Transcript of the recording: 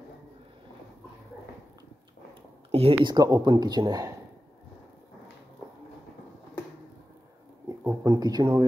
ये इसका open kitchen है, ओपन किचन हो गया।